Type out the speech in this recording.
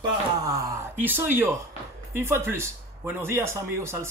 Y soy yo, une fois de plus. Buenos días, amigos.